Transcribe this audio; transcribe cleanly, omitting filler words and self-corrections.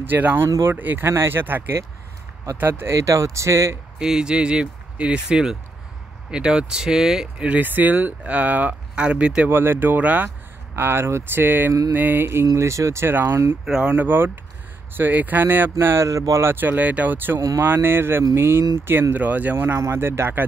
যে round board এখানে এসে থাকে, অর্থাৎ এটা হচ্ছে এই যে রিসিল, এটা হচ্ছে রিসিল, আরবিতে বলে ডোরা, আর হচ্ছে ইংলিশে হচ্ছে round about. So এখানে আপনার বলা চলে এটা হচ্ছে ওমানের মেইন কেন্দ্র, যেমন আমাদের ঢাকা।